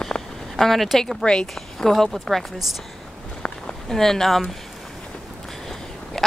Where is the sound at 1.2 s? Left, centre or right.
Centre.